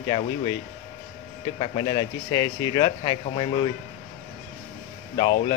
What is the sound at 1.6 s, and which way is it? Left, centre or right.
Speech, centre.